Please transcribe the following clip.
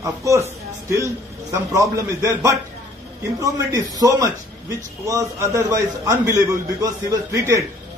Of course, still some problem is there, but improvement is so much which was otherwise unbelievable because she was treated.